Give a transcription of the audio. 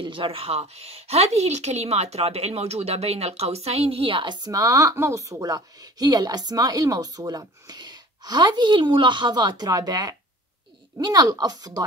الجرحى. هذه الكلمات رابع الموجودة بين القوسين هي أسماء موصولة، هي الأسماء الموصولة. هذه الملاحظات رابع من الأفضل.